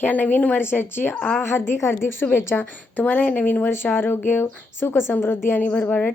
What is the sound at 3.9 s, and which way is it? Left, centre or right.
Speech, left.